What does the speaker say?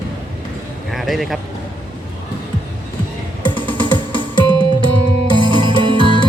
ได้เลยครับ